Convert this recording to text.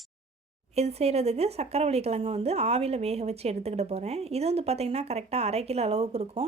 இது செய்கிறதுக்கு சக்கரவள்ளி கிழங்கு வந்து ஆவியில் வேக வச்சு எடுத்துக்கிட்டு போகிறேன். இது வந்து பார்த்திங்கன்னா கரெக்டாக அரை கிலோ அளவுக்கு இருக்கும்.